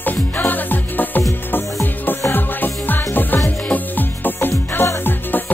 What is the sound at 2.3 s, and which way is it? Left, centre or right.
Music, left.